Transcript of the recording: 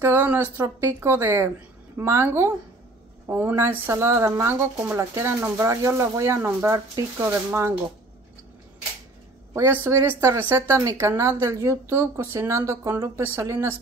Quedó nuestro pico de mango o una ensalada de mango, como la quieran nombrar. Yo la voy a nombrar pico de mango. Voy a subir esta receta a mi canal del YouTube, Cocinando con Lupe Salinas.